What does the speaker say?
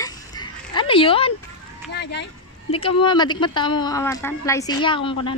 Ano yun? Hindi ka mo, madik mata mo awatan. Laisiya kung kunan.